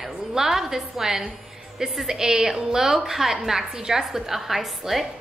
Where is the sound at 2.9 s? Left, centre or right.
Centre.